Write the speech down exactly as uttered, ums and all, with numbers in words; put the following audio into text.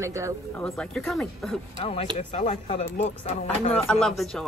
To go. I was like, you're coming. I don't like this. I like how that looks. I don't like how it I know. I love the smells. jar.